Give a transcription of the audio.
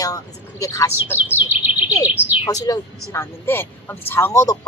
그래서 그게 가시가 그렇게 크게 거슬려지진 않는데 아무튼 장어덮밥.